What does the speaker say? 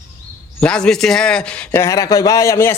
রাজমিস্ত্রি হ্যাঁ, হেরা কয় ভাই আমি।